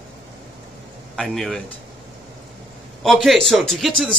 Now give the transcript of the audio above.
I knew it. Okay, so to get to the